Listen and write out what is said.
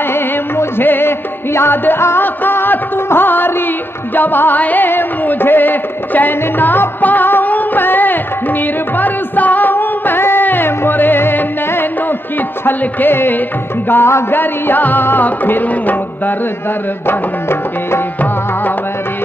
मुझे याद आका तुम्हारी जब आए मुझे, चैन ना पाऊं मैं निर्बरसाऊं मैं, मोरे नैनों की छलके गागरिया, फिरूं दर दर बन के बावरिया।